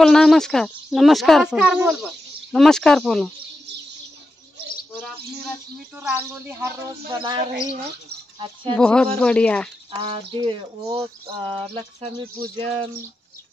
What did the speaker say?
नमस्कार नमस्कार। नमस्कार बोल। नमस्कार बोलो। और अपनी रश्मि तो रंगोली हर रोज बना रही है। अच्छे बहुत बढ़िया। वो लक्ष्मी पूजन।